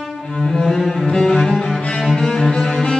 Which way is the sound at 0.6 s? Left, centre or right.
Centre.